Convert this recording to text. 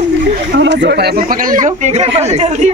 पकड़ लीजिए, पकड़ ले।